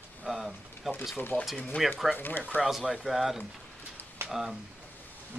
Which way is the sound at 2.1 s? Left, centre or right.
Left.